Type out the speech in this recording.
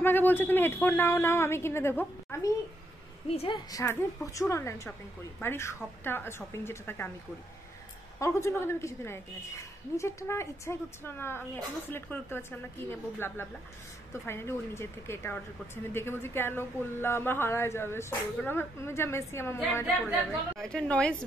আমাকে বলছে তুমি হেডফোন নাও নাও, আমি কিনে দেবো। আমি নিজে সারাদিন প্রচুর অনলাইন শপিং করি, বাড়ির সবটা শপিং যেটা থাকে আমি করি। অর্ঘর জন্য কিন্তু আমি কিছুদিন আগে কিনেছি, নিজেরটা না ইচ্ছাই করছিল না, আমি এখনও সিলেক্ট করে উঠতে পারছিলাম না কী নেবো, ব্লা ব্লা ব্লা। তো ফাইনালি ও নিজের থেকে এটা অর্ডার করছে। আমি দেখে বলছি কেন করলাম, আমার হারায় যাবে, কারণ আমি যা মেসি, আমার মনে হয় এটা পড়ে যাবে। এটা নয়েজ।